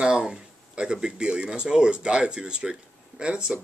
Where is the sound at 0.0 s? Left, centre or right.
Centre.